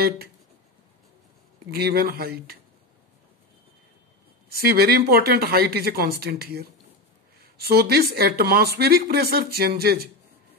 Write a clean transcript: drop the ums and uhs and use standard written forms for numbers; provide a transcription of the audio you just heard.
At given height. See, very important, height is a constant here. So this atmospheric pressure changes.